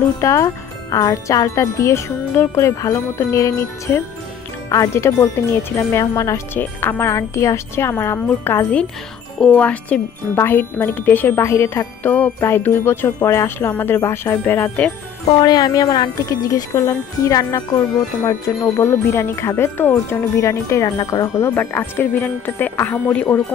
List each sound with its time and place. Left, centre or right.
0.2 s wind chime: left
5.9 s wind chime: left
6.5 s wind chime: left
9.4 s speech: centre
10.3 s jingle bell: left
12.0 s jingle bell: centre
12.4 s jingle bell: left
13.2 s wind chime: left
13.7 s jingle bell: left
14.0 s wind chime: left
15.3 s jingle bell: left
21.5 s jingle bell: left